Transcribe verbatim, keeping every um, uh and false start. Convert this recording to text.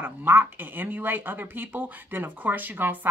To mock and emulate other people, then of course you're gonna